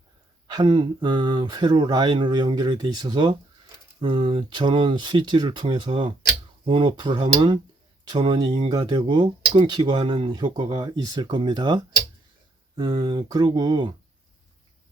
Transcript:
한 회로 라인으로 연결이 돼 있어서 전원 스위치를 통해서 on off를 하면 전원이 인가되고 끊기고 하는 효과가 있을 겁니다. 그리고